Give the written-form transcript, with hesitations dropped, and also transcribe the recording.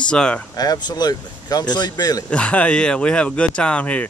Sir. Absolutely. Come see Billy. Yeah, we have a good time here.